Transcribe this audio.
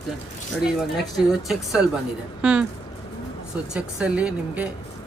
ನೋಡಿ, ಇವಾಗ ನೆಕ್ಸ್ಟ್ ಇದು ಚೆಕ್ಸ್ ಅಲ್ಲಿ ಬಂದಿದೆ. ಸೊ ಚೆಕ್ಸ್ ಅಲ್ಲಿ ನಿಮಗೆ.